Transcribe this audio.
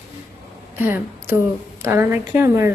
হ্যাঁ, তো তারা নাকি আমার।